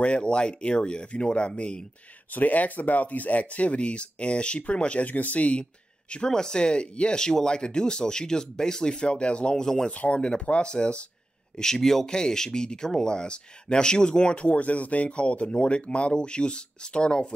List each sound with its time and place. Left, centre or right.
0.0 s speech: left
2.3 s speech: left
9.8 s speech: left
11.5 s speech: centre